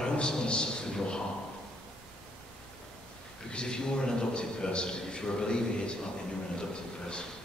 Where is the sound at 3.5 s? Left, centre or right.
Centre.